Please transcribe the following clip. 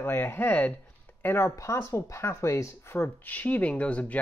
Lay ahead and our possible pathways for achieving those objectives.